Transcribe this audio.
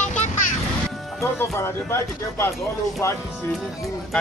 I don suffer, I dey buy keke parts all over this Enugu.